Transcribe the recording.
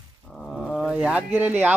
ಯಾದಗಿರಿಯಲ್ಲಿ ಯಾವ.